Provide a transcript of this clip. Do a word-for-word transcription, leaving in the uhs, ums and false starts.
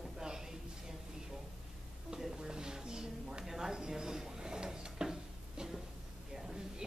About maybe ten people that wear masks anymore, and I've never worn a mask. Yeah.